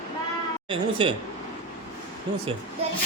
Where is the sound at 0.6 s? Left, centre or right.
Centre.